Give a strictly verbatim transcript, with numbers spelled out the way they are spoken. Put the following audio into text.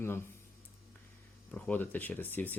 Проходити через ці всі.